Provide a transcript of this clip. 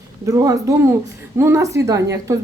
Дорога з дому, ну, на свідання. Хтось.